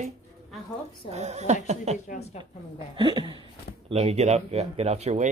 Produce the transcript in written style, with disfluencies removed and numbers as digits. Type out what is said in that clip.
I hope so. Well, actually, these are all stuff coming back. Let me get out your way.